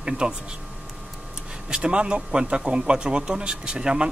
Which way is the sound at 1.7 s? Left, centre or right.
Centre.